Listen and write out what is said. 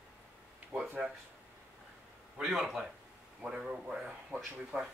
What's next? What do you want to play? Whatever, what should we play?